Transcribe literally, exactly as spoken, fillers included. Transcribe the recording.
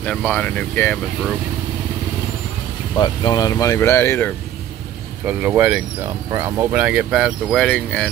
Then buying a new canvas roof. But don't have the money for that either because of the wedding. So I'm, I'm hoping I get past the wedding and